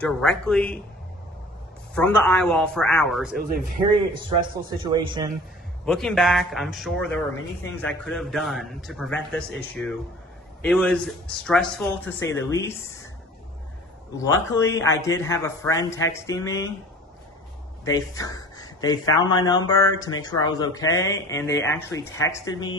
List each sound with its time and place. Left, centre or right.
0.0 s speech: centre
2.0 s speech: centre
3.3 s speech: right
4.8 s a man's voice: centre
5.9 s speech: centre
14.1 s a man's voice: centre
17.8 s a man's voice: centre